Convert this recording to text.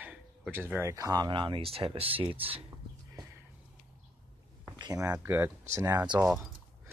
Which is very common on these type of seats. Came out good. So now it's all